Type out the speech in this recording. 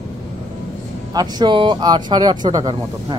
800 আর 850 টাকার মতন। হ্যাঁ।